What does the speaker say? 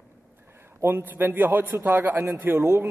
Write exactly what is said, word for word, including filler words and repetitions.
Und wenn wir heutzutage einen Theologen